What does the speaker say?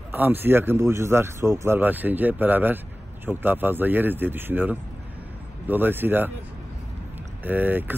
Hamsi yakında ucuzlar, soğuklar başlayınca hep beraber çok daha fazla yeriz diye düşünüyorum. Dolayısıyla kısa